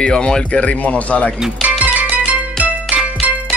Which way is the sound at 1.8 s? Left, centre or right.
Right.